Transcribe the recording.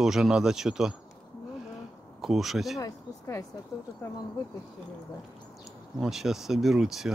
Тоже надо что-то Ну да. кушать. Давай, спускайся, а то уже там он вытащили, да. Вот сейчас соберут все.